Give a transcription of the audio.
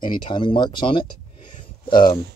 any timing marks on it.